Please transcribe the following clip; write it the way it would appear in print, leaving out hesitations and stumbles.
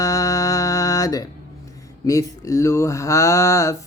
মিসলুহা।